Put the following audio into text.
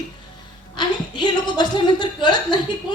आणि हे लोक बसल्यानंतर कळत नाही की कोण.